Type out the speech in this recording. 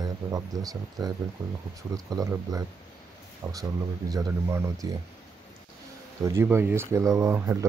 आप देख सकते हैं बिल्कुल खूबसूरत कलर है ब्लैक, अक्सर लोगों की ज़्यादा डिमांड होती है। तो जी भाई इसके अलावा।